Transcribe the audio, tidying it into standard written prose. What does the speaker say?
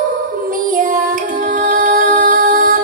ไม่อยาก